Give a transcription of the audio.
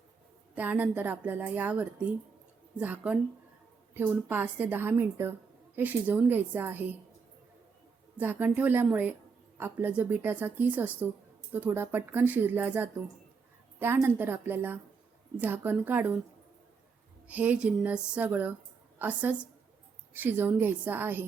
त्यानंतर आपल्याला यावरती झाकण ठेवून 5 ते 10 मिनटं हे शिजवून घ्यायचं आहे. झाकण ठेवल्यामुळे आपला जो बीटाचा किस असतो तो थोडा पटकन शिजला जातो. त्यानंतर आपल्याला झाकण काढून हे जिन्नस सगळं असंच शिजवून घ्यायचं आहे.